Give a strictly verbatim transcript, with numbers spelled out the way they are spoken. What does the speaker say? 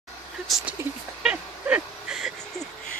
Steve.